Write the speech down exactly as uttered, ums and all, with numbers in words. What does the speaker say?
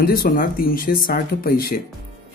म्हणजेच होणार तीनशे साठ पैसे.